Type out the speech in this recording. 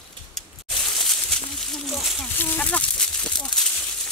Cắt rồi.